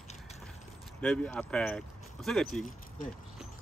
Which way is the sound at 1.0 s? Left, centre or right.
Centre.